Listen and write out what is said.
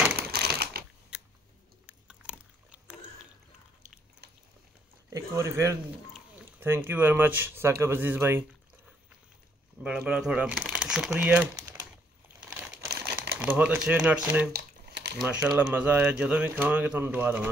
اک واری فیر thank you very much Saqib Aziz بھائی، بڑا بڑا تہاڈا شکریہ۔ بہت اچھے نٹس نیں ماشاءاللہ، مزہ آیا۔ جدوں وی کھاواں گے، تہانوں دعا دیواں گے۔